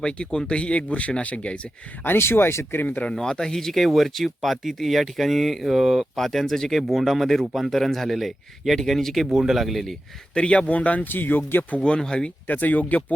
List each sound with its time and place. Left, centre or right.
0.0 s speech: centre
2.0 s speech: left
2.8 s speech: left
3.1 s speech: centre
9.2 s speech: centre
10.3 s speech: centre; by 11.6 s left
11.7 s speech: centre
12.5 s speech: left